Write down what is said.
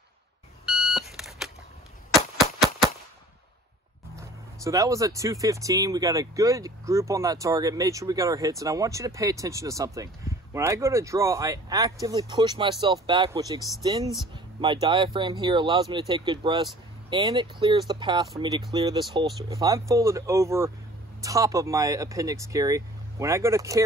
So that was a 215. We got a good group on that target, made sure we got our hits, and I want you to pay attention to something. When I go to draw, I actively push myself back, which extends my diaphragm here, allows me to take good breaths, and it clears the path for me to clear this holster. If I'm folded over top of my appendix carry, when I go to carry,